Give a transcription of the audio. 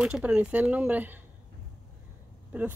Mucho, pero ni sé el nombre. Pero